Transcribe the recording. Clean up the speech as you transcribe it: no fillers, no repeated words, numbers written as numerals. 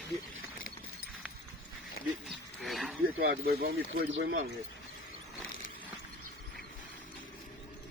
Bi chua ju boi mong, bi pui ju boi mong.